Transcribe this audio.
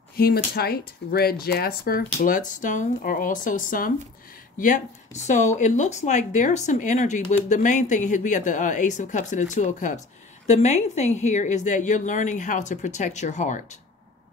Hematite, red jasper, bloodstone are also some. Yep. So it looks like there's some energy. But the main thing here, we got the Ace of Cups and the Two of Cups. The main thing here is that you're learning how to protect your heart.